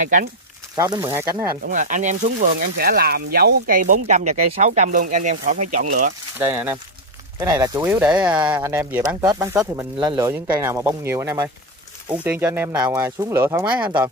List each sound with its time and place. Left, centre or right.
0.7 s speech: centre
1.6 s speech: right
6.3 s speech: centre
8.4 s speech: centre